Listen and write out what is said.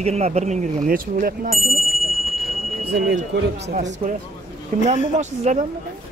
21 ming yurgan. Necha bo'lyapti narxini? Biz ham endi ko'ryapmiz. Ha, siz ko'ryapsiz. Kimdan bu mashina, sizlardanmi?